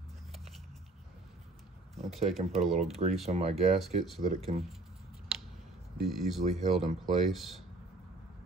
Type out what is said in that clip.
I'll take and put a little grease on my gasket so that it can be easily held in place.